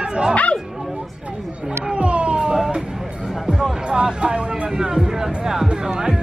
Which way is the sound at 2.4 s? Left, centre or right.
Right.